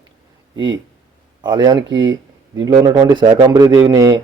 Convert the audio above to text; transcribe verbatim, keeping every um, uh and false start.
ఈ ఆలయానికి దీంట్లో ఉన్నటువంటి శాకాంబరి దేవిని.